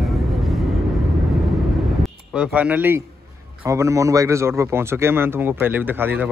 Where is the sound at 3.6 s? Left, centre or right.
Centre.